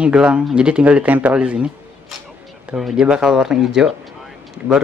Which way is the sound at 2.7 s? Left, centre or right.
Centre.